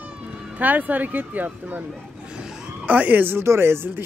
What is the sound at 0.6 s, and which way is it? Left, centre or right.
Speech, right.